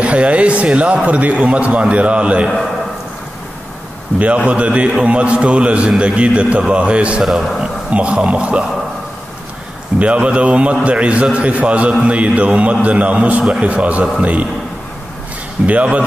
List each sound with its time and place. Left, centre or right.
0.0 s a man's voice: right
4.2 s a man's voice: right
7.2 s a man's voice: centre
7.9 s a man's voice: right
9.9 s a man's voice: right
15.6 s a man's voice: right